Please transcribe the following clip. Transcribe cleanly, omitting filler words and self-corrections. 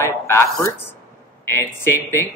backwards, and same thing.